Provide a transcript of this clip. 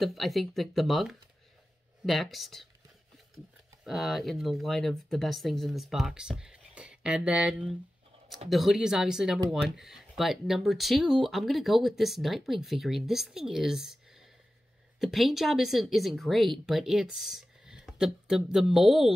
I think the mug next in the line of the best things in this box. And then the hoodie is obviously number one. But number two, I'm going to go with this Nightwing figurine. This thing is, the paint job isn't great, but it's the mold.